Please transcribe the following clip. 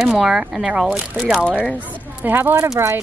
More, and they're all like $3. They have a lot of variety.